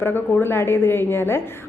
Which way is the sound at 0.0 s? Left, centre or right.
Left.